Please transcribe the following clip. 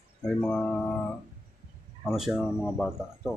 May mga ano siya ng mga bata. Ito.